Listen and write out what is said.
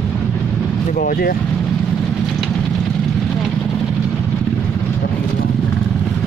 Ini bawa aja ya.